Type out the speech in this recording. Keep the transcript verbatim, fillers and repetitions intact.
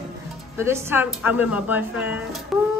But this time I'm with my boyfriend.